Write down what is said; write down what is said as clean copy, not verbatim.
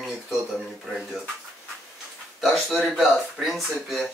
Никто там не пройдет. Так что, ребят, в принципе,